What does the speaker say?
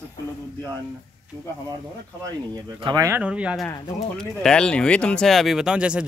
Kilo दूध दिया इनने, क्योंकि हमारे द्वारा खवाई नहीं है बेकार। खवाई ना, ढोर भी ज्यादा है। देखो। टहल नहीं हुई तुमसे अभी बताऊं, जैसे।